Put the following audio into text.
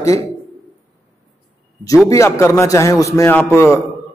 के जो भी आप करना चाहें उसमें आप।